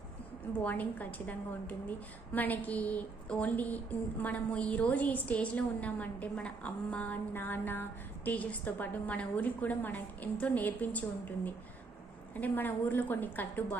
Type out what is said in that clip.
Bonding ఖచ్చితంగా ఉంటుంది. మనకి ఓన్లీ మనము ఈరోజు ఈ స్టేజ్లో ఉన్నామంటే మన అమ్మ, నాన్న, టీచర్స్తో పాటు మన ఊరికి కూడా మనకి ఎంతో నేర్పించి ఉంటుంది. అంటే మన ఊర్లో కొన్ని కట్టుబాట్లు.